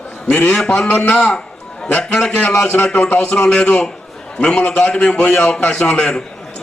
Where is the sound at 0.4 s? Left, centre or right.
Centre.